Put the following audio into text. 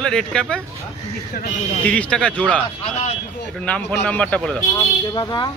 Red ক্যাপে 30 টাকা জোড়া। একটু নাম ফোন নাম্বারটা বলে দাও। নাম দেবাদা।